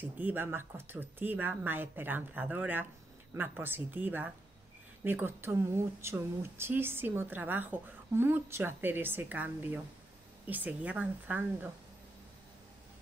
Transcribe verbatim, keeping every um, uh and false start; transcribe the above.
Positiva, más constructiva, más esperanzadora, más positiva. Me costó mucho, muchísimo trabajo, mucho hacer ese cambio. Y seguí avanzando.